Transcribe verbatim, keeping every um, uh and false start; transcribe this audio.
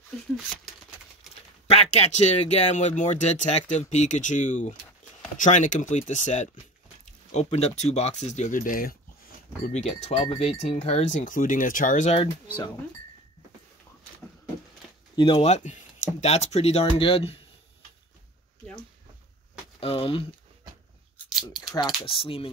Back at you again with more Detective Pikachu. Trying to complete the set. Opened up two boxes the other day. Would we get twelve of eighteen cards, including a Charizard? So, Mm-hmm. you know what? That's pretty darn good. Yeah. Um, let me crack a Sleeman.